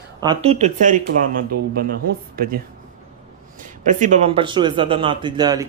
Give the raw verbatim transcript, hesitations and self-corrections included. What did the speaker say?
А тут оця реклама долбана, господи. Спасибо вам большое за донаты для.